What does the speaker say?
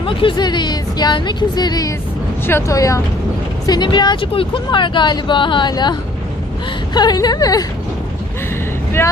Varmak üzereyiz, gelmek üzereyiz şatoya. Senin birazcık uykun var galiba hala. Öyle mi? Biraz.